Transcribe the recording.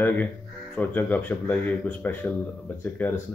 گئے، سوچیا گپ شپ لائیے، کوئی سپیشل بچے کہہ رہے سن۔